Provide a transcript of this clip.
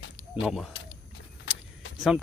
Normal. Sometimes.